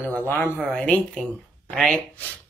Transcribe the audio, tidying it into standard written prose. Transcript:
To alarm her or anything, right?